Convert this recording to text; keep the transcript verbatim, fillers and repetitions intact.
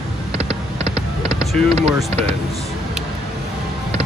Two more spins.